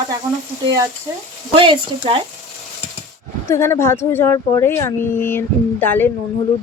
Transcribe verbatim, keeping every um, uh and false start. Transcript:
এখনও ফুটে যাচ্ছে, হয়ে এসছে প্রায়। তো এখানে ভাত হয়ে যাওয়ার পরেই আমি ডালে নুন হলুদ।